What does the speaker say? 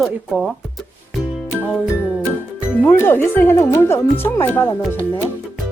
있고, 어이구, 물도 어디서 해놓은 물도 엄청 많이 받아 놓으셨네.